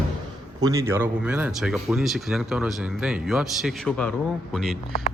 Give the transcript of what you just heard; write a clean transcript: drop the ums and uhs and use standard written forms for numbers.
보닛 열어보면은 저희가 보닛이 그냥 떨어지는데 유압식 쇼바로 보닛.